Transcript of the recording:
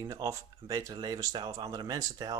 Of een betere levensstijl of andere mensen te helpen.